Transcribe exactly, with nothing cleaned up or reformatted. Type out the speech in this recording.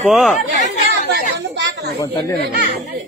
போ. கொஞ்சம் தள்ளி.